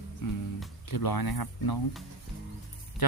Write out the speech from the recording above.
เรียบร้อยนะครับ น้อง